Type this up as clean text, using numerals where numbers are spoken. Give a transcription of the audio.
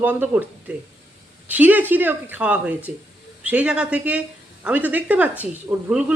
বন্ধ করতে, ছিঁড়ে ছিঁড়ে ওকে খাওয়া হয়েছে। সেই জায়গা থেকে আমি তো দেখতে পাচ্ছি ওর ভুলগুলো।